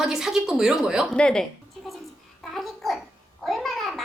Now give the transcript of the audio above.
사기꾼 뭐 이런 거예요? 네네. 잠깐 잠깐. 마기꾼 얼마나.